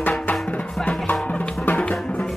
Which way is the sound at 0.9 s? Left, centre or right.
Left.